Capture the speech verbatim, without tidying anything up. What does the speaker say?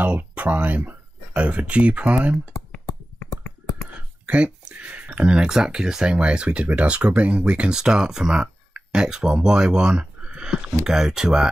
L prime over G prime. Okay, and in exactly the same way as we did with our scrubbing, we can start from our x one, y one and go to our